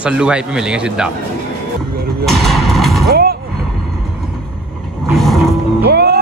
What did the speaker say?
सल्लू भाई पे मिलेंगे सीधा।